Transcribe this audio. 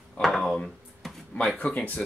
My cooking